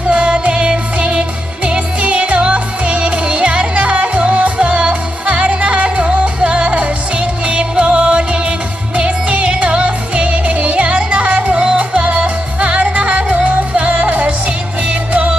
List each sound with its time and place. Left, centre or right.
0.1 s music: right